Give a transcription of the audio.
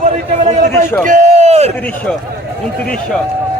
2900, 3000, 2900।